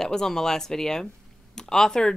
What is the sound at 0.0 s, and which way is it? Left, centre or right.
Speech, centre.